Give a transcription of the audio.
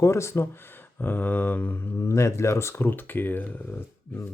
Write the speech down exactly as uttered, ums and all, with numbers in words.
Корисно, е, не для розкрутки.